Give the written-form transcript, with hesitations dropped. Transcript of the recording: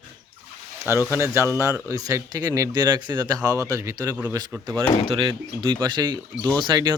আর ওখানে জানলার ওই সাইড থেকে নেট দিয়ে রাখছি যাতে হাওয়া বাতাস ভিতরে প্রবেশ করতে পারে। ভিতরে দুই পাশেই দু সাইডে।